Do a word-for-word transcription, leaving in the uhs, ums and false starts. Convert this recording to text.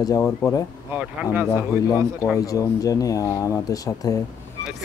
যাওয়ার পরে আমরা হইলাম কয়জন জানি আমাদের সাথে।